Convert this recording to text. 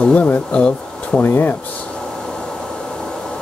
A limit of 20 amps.